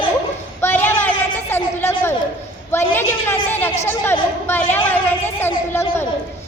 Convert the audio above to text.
पर्यावरणाचे संतुलन करू. वन्यजीवनाचे रक्षण करू, पर्यावरणाचे संतुलन करू.